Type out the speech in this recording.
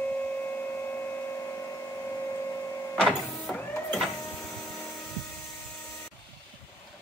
(no speech)